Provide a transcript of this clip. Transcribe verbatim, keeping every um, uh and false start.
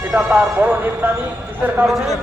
এটা তার বড় নেকনামি। কিসের কারণে?